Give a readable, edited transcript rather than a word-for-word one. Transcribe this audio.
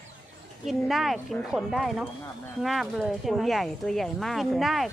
กินได้กินขนได้เนาะงาบเลยใช่ไหม ตัวใหญ่ตัวใหญ่มาก กินได้